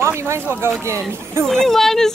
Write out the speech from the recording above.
Mom, you might as well go again. You might as